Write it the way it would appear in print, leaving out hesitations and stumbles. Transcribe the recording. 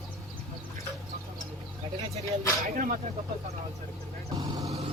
కఠిన చర్యలు. మాత్రం కంపల్సరీ రావాలి సార్. ఇక్కడ.